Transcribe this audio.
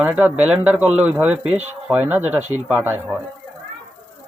এটা ব্লেন্ডার করলে ওইভাবে পেস্ট হয় না যেটা শিল পাটায় হয়।